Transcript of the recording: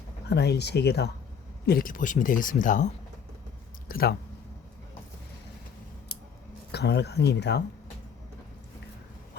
하나 1 세 개다. 이렇게 보시면 되겠습니다. 그 다음 강활강입니다.